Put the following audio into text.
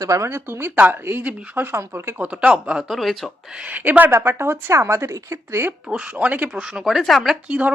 পারবেন যে তুমি এই যে বিষয় সম্পর্কে কতটা অব্যাহত রয়েছো। এবার ব্যাপারটা হচ্ছে আমাদের এক্ষেত্রে অনেকে প্রশ্ন করে যে আমরা কি ধরনের।